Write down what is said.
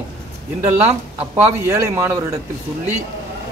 என்றெல்லாம் அப்பாவி ஏழை மாணவர்களிடத்தில் சொல்லி.